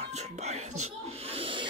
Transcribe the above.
Sponsored by it.